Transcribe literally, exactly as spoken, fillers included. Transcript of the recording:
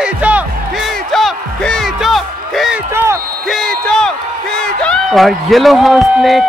खींचो खींचो खींचो खींचो खींचो खींचो। और येलो हाउस ने।